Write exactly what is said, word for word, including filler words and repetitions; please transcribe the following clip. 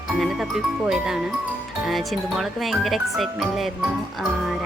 അങ്ങനെ തപ്പി പോയതാണ്. ചിന്തുമോളൊക്കെ ഭയങ്കര എക്സൈറ്റ്മെൻറ്റിലായിരുന്നു.